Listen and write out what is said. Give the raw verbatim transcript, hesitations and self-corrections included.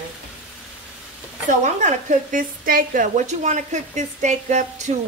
So I'm gonna cook this steak up. What you wanna cook this steak up to